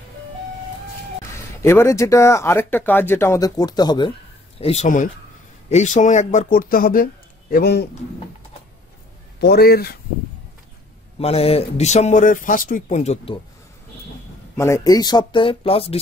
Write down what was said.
এবারে যেটা আরেকটা কাজ যেটা আমাদের করতে হবে এই সময় একবার করতে হবে এবং পরের মানে ডিসেম্বরের ফার্স্ট উইক পর্যন্ত, মানে এই সপ্তাহে প্লাস।